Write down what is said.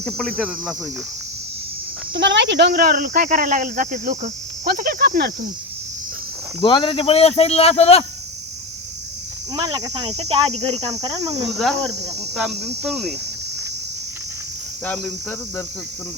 पलीकडे असं. तुम्हाला माहिती डोंगरावर काय करायला लागले जातात लोक? कोणतं काय कापणार तुम्ही? डोंगराच्या पलीकडे साईडला असं ना. मला काय सांगायचं ते आधी घरी काम करा मग तू जा. नंतर वर जा. तू तांबीम तळून ये, तांबीम तर दर्शन.